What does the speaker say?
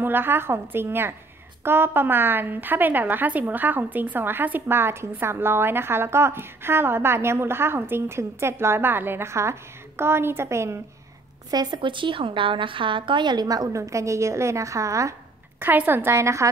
มูลค่าของจริงเนี่ยก็ประมาณถ้าเป็นแบบ150มูลค่าของจริง250บาทถึง300นะคะแล้วก็500บาทเนี่ยมูลค่าของจริงถึง700บาทเลยนะคะก็นี่จะเป็น เซตสกุชชี่ของเรานะคะก็อย่าลืมมาอุดหนุนกันเยอะๆเลยนะคะใครสนใจนะคะ